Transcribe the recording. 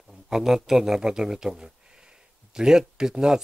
Однотонно об одном и том же. Лет 15.